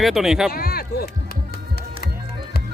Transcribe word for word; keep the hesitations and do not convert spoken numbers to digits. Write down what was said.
ตัวนี้ครับ